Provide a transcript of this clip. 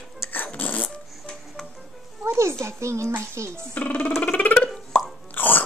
What is that thing in my face?